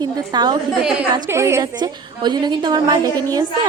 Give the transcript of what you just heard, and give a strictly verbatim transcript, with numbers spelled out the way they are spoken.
কিন্তু তাও খিদে পেটে কাজ করে যাচ্ছে। ওই জন্য কিন্তু আমার মা ডেকে নিয়ে এসেছে।